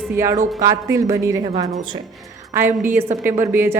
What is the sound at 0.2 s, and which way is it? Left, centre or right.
A woman's voice, centre.